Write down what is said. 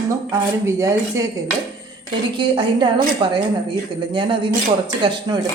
ഒന്നും ആരും വിചാരിച്ചേക്കല്ലേ, എനിക്ക് അതിന്റെ അളവ് പറയാൻ അറിയത്തില്ല. ഞാൻ അതിൽ നിന്ന് കുറച്ച് കഷ്ണം എടുത്തു.